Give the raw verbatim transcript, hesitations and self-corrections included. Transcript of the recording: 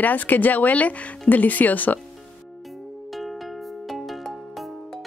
Verás que ya huele delicioso.